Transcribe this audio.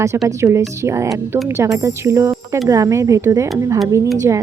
কাছাকাছি চলে এসেছি। আর একদম জায়গাটা ছিল একটা গ্রামের ভেতরে। আমি ভাবিনি যে।